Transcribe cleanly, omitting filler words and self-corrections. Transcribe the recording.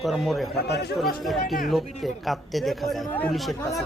মোড়ে হঠাৎ করে একটি লোককে কাঁদতে দেখা যায় পুলিশের কাছে।